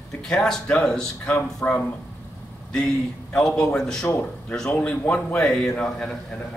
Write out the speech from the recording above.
The cast does come from the elbow and the shoulder. There's only one way, and